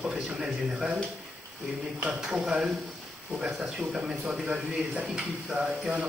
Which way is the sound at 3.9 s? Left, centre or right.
Centre.